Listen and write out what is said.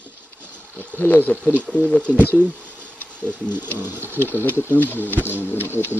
The pillows are pretty cool looking too. If you take a look at them, here we go. I'm going to open